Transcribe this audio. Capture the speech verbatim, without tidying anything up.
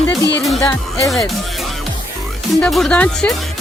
De diğerinden. Evet. Şimdi buradan çık.